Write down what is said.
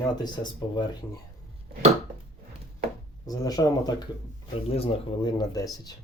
Знятися з поверхні. Залишаємо так приблизно хвилин на 10.